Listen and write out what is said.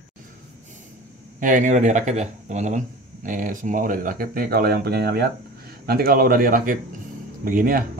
Ya, ini udah dirakit ya teman-teman. Nih semua udah dirakit nih. Kalau yang punyanya lihat, nanti kalau udah dirakit begini ya.